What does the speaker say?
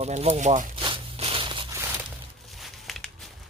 แม่นวงบ่อ